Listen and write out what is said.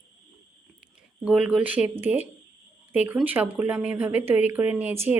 গোল গোল shape দিয়ে। দেখুন সবগুলো আমি এভাবে তৈরি করে নিয়েছি।